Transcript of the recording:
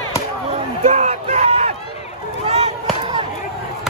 Do it back!